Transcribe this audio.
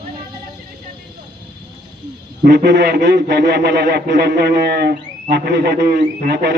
नितीन वारगे, ज्यांनी आम्हाला या क्रीडांगण आखणीसाठी सहकार्य.